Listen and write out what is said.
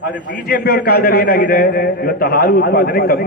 ಆದ್ರೆ ಬಿಜೆಪಿ ಅವ್ರ ಕಾಲದಲ್ಲಿ ಏನಾಗಿದೆ, ಇವತ್ತು ಹಾಲು ಉತ್ಪಾದನೆ ಕಮ್ಮಿ.